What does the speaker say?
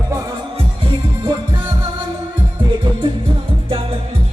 หญิงคนนั้นที่คิดถึงเขาจัง